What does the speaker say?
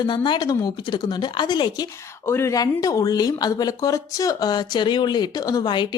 നന്നായിട്ടൊന്ന് മൂപ്പിച്ചെടുക്കുന്നുണ്ട്. അതിലേക്ക് ഒരു 2 ഉള്ളിയും അതുപോലെ കുറച്ച് ചെറിയ ഉള്ളി ഇട്ട് ഒന്ന് വഴറ്റി.